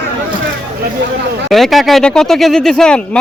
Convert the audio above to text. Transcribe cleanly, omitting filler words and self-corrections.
এই কাকা, এটা কত কেজি দিছেন?